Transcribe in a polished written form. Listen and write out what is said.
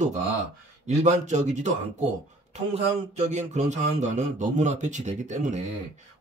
가 일반적이지도 않고 통상적인 그런 상황과는 너무나 배치되기 때문에.